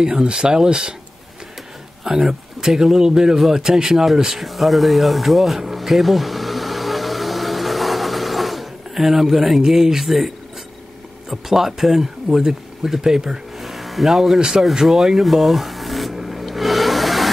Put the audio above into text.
On the stylus, I'm going to take a little bit of tension out of the draw cable, and I'm going to engage the plot pen with the paper. Now we're going to start drawing the bow.